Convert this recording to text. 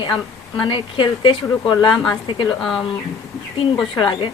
মানে খেলতে শুরু করলাম আজ থেকে 3 বছর আগে।